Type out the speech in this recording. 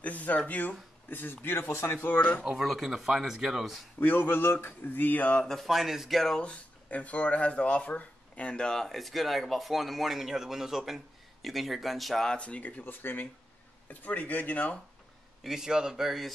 This is our view. This is beautiful sunny Florida. Overlooking the finest ghettos. We overlook the finest ghettos in Florida has to offer. And it's good like about 4 in the morning when you have the windows open. You can hear gunshots and you hear people screaming. It's pretty good, you know. You can see all the various